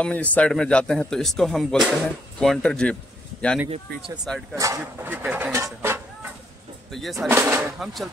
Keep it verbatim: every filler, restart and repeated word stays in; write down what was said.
हम इस साइड में जाते हैं तो इसको हम बोलते हैं काउंटर जिप, यानी कि पीछे साइड का जिप भी कहते हैं इसे हम। तो ये सारी चीज़ें हम चलते।